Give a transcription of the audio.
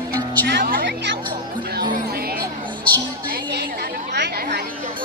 Chia tay.